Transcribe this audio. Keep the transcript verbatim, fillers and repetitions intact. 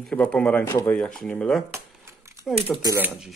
Chyba pomarańczowej, jak się nie mylę. No i to tyle na dziś.